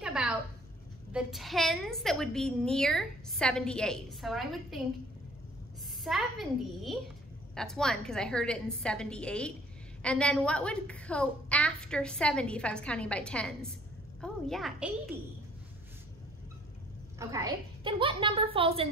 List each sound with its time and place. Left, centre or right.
0.0 s a sound: centre
1.1 s a woman's voice: centre
6.0 s a woman's voice: centre
17.2 s a woman's voice: centre